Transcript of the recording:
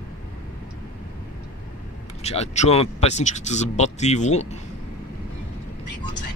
Чуваме песничката за Бати Иво.